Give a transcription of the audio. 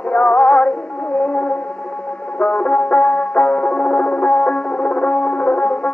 Yoring.